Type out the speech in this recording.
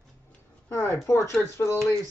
All right, portraits for the Leafs.